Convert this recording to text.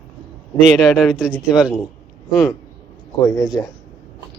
দিয়ে এটার ভিতরে দিতে পারিনি। কই এই যে।